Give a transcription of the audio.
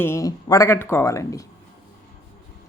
వడగట్టుకోవాలండి.